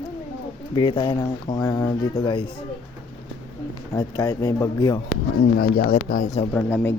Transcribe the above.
Bili tayo ng kung ano dito, guys. At kahit may bagyo, naka-jacket tayo, sobrang lamig.